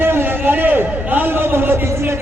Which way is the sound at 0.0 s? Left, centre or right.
Right.